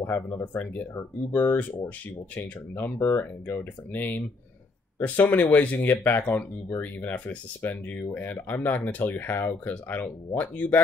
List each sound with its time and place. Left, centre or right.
0.0 s speech: left